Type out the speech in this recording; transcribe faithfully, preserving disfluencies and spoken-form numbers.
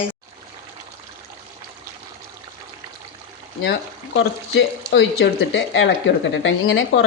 ഞാൻ കുറച്ച് ഒഴിച്ചു കൊടുത്തിട്ട് ഇളക്കി കൊടുക്കട്ടെ കേട്ടോ. ഇങ്ങനെ.